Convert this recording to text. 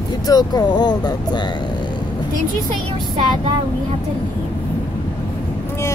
It's so cold outside. Didn't you say you're sad that we have to leave? Yeah.